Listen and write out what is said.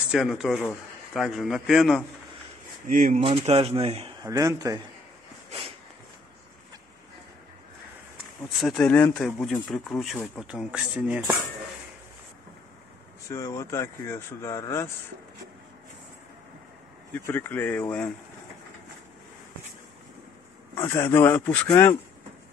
Стену тоже также на пену и монтажной лентой. Вот с этой лентой будем прикручивать потом к стене. Все, вот так ее сюда раз и приклеиваем. Вот так, давай опускаем.